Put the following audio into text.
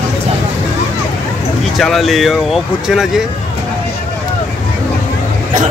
কি চালালে অফ হচ্ছে না যে?